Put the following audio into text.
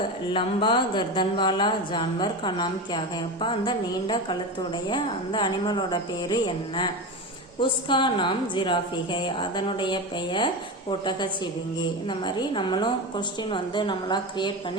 लंबा गर्दन वाला जानवर का नाम क्या है? அப்போ அந்த நீண்ட கழுத்துடைய அந்த அனிமலோட பேரு என்ன? உஸ்கா நாம் ஜிராஃபி ஹை. அதனுடைய பெயர் ஒட்டகச்சிவிங்கி. இந்த மாதிரி நம்மளும் கொஸ்டின் வந்து நம்மளா கிரியேட் பண்ணி.